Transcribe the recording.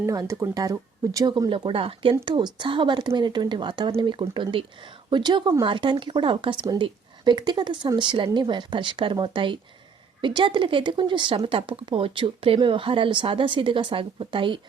అందుకుంటారు. ఉద్యోగంలో కూడా ఎంతో ఉత్సాహభరితమైనటువంటి వాతావరణం మీకు ఉంటుంది. ఉద్యోగం మారటానికి కూడా అవకాశం ఉంది. వ్యక్తిగత సమస్యలన్నీ పరిష్కారం అవుతాయి. విద్యార్థులకైతే కొంచెం శ్రమ తప్పకపోవచ్చు. ప్రేమ వ్యవహారాలు సాదాసీదాగా సాగిపోతాయి.